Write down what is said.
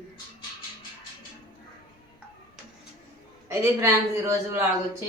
ఇది ఫ్రెండ్స్ ఈరోజు వ్లాగ్ వచ్చి.